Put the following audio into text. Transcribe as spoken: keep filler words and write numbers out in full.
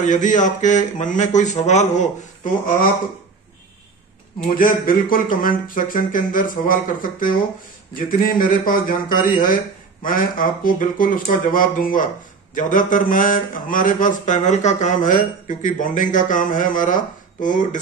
यदि आपके मन में कोई सवाल हो तो आप मुझे बिल्कुल कमेंट सेक्शन के अंदर सवाल कर सकते हो। जितनी मेरे पास जानकारी है मैं आपको बिल्कुल उसका जवाब दूंगा। ज़्यादातर मैं हमारे पास पैनल का काम है, क्योंकि बॉन्डिंग का काम है हमारा, तो।